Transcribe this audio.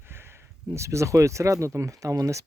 Вони собі заходять всередину, там вони.